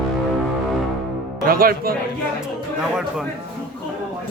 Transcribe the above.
라고 할 뻔. 라고 할 뻔.